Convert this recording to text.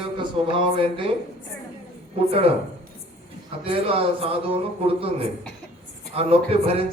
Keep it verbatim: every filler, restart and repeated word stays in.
యొక్క స్వభావం ఏంటి? కుట్టడం. ఆ తేలు ఆ సాధువును కుడుతుంది. ఆ నొప్పి భరించ.